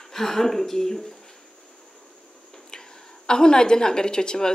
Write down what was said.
Nta handi ugiye ubwo. Aho najya ntabwo aricyo kibazo.